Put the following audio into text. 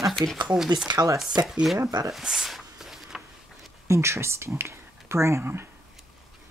If you'd call this colour sepia, but it's interesting brown.